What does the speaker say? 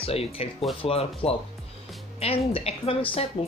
So you can put Flower Cloak. And the economic side.